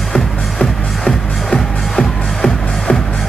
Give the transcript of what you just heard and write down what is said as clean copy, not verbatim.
(no speech)